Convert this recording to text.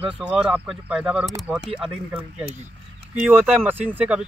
होगा और आपका जो पैदावार होगी बहुत ही अधिक निकल के आएगी। क्योंकि ये होता है मशीन से कभी।